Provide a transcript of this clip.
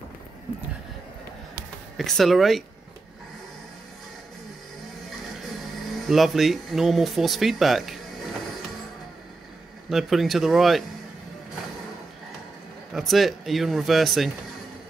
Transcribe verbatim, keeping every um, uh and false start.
Accelerate. Lovely normal force feedback. No pulling to the right. That's it, even reversing.